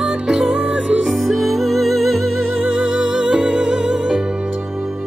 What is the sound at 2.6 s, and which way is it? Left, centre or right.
Music, centre.